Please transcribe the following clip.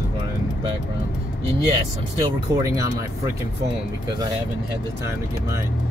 Running in the background. And yes, I'm still recording on my freaking phone because I haven't had the time to get my